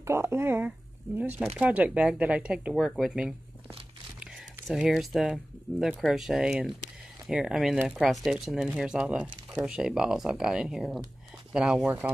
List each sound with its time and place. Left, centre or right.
0.0 s speech: right; by 2.7 s centre
2.7 s speech: centre
4.2 s a sound: centre
4.7 s speech: centre